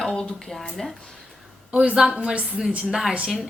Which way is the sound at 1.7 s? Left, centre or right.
Right.